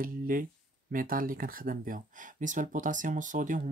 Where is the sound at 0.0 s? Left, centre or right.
Right.